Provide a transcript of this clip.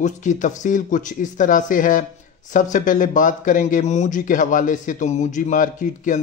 उसकी तफसील कुछ इस तरह से है। सबसे पहले बात करेंगे मूंजी के हवाले से, तो मूंजी मार्केट के।